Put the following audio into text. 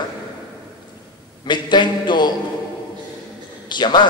Chiamando